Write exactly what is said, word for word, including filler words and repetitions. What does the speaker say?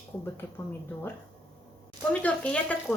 Кубики помідор. Помідорки я також.